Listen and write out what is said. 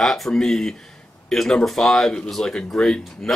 That for me is number 5. It was like a great,